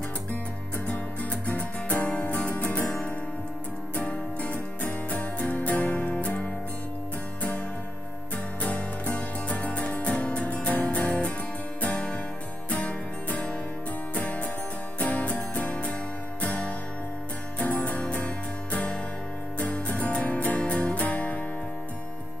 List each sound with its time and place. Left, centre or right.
1.4 s music: left
3.9 s music: left
8.5 s music: left